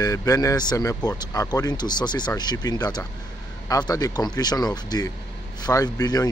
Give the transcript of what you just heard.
Benin Seme Port, according to sources and shipping data. After the completion of the 5 billion.